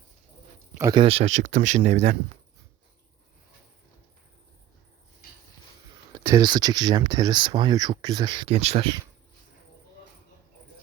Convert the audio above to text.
Arkadaşlar çıktım şimdi evden. Terası çekeceğim. Teras var ya çok güzel gençler.